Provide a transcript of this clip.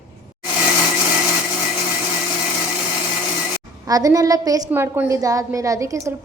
ಅದನ್ನೆಲ್ಲ ಪೇಸ್ಟ್ ಮಾಡ್ಕೊಂಡಿದ್ದಾದಮೇಲೆ ಅದಕ್ಕೆ ಸ್ವಲ್ಪ.